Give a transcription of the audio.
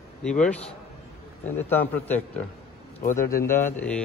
Levers and the thumb protector. Other than that,